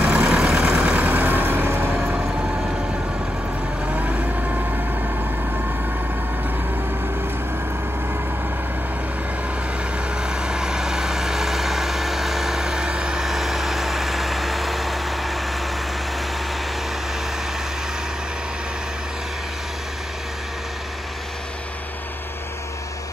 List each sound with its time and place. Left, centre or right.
0.0 s vehicle: right
3.8 s vehicle: right
10.2 s vehicle: centre